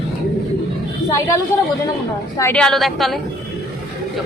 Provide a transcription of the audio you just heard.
Side আলো ছাড়া বোঝে না মনে হয়। সাইডে আলো দেখ তাহলে।